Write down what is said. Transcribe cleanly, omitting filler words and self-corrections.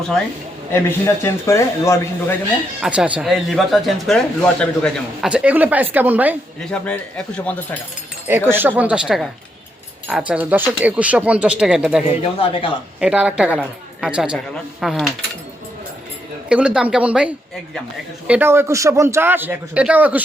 সমস্যা নাই। এই মেশিনটা চেঞ্জ করে লোয়ার মেশিন ঢোকাই দেবো। আচ্ছা আচ্ছা। এই লিভারটা চেঞ্জ করে লোয়ার চাবি ঢোকাই দেবো। আচ্ছা, এগুলো প্রাইস কেমন ভাই? এটা হচ্ছে আপনার 2150 টাকা। 2150 টাকা। আচ্ছা আচ্ছা দর্শক, 2150 টাকা এটা দেখেন। এই যেমন আরেকটা কালার। এটা আর একটা কালার। আচ্ছা আচ্ছা, হ্যাঁ হ্যাঁ, এগুলোর দাম কেমন ভাই? একদম 2100। এটাও 2150, এটাও।